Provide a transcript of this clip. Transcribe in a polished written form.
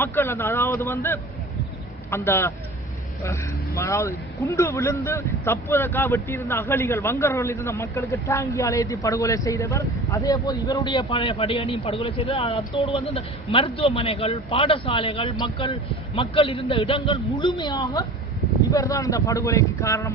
மக்கள் அந்த அதாவது வந்து அந்த அதாவது குண்டு விழுந்து தப்புவதற்காக வெட்டியிருந்த அகழிகள் வங்கர்கள் இருந்த மக்களுக்கு டாங்கியால் ஏற்றி படுகொலை செய்தவர். அதே போல் இவருடைய படையணியும் படுகொலை செய்தவர். அத்தோடு வந்து இந்த மருத்துவமனைகள், பாடசாலைகள், மக்கள் இருந்த இடங்கள் முழுமையாக இவர்தான் இந்த படுகொலைக்கு காரணம்.